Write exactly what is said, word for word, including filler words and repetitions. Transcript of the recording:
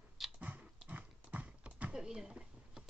Don't you do it.